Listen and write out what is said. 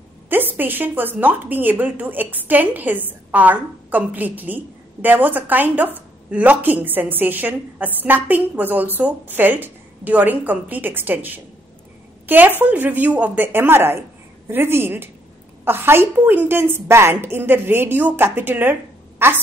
This patient was not being able to extend his arm completely. There was a kind of locking sensation. A snapping was also felt during complete extension. Careful review of the MRI revealed a hypointense band in the radiocapitellar